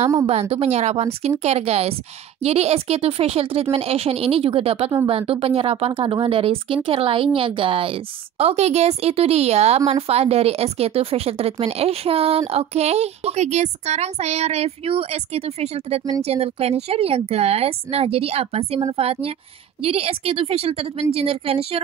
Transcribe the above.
Membantu penyerapan skincare guys. Jadi SK-II Facial Treatment Essence ini juga dapat membantu penyerapan kandungan dari skincare lainnya guys. Oke guys, itu dia manfaat dari SK-II Facial Treatment Essence. Oke guys, sekarang saya review SK-II Facial Treatment Gentle Cleanser ya guys. Nah, jadi apa sih manfaatnya? Jadi SK-II Facial Treatment Gentle Cleanser.